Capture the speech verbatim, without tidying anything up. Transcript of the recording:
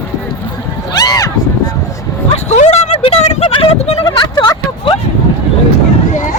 আমার বিটা এরকম করে মারলো, তুমি আমাকে মারছো, অসভ্য।